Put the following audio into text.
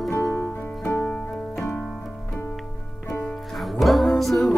I was a